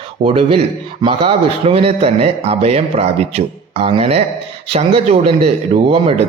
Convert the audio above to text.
ഒടുവിൽ മഹാവിഷ്ണുവിനെ തന്നെ അഭയം പ്രാപിച്ചു. അങ്ങനെ ശംഖചൂഡന്റെ രൂപമെടുത്ത്.